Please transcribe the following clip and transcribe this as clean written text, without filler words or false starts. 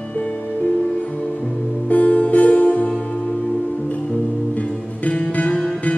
(no speech)